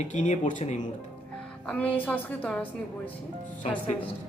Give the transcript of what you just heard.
কি নিয়ে পড়ছেন এই মুহূর্তে? আমি সংস্কৃত অনার্স নিয়ে পড়ছি। সংস্কৃত।